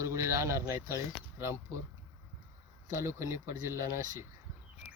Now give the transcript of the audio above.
गुडे, राहणार नैताळे, रामपूर, तालुका निफाड, जिल्हा नाशिक.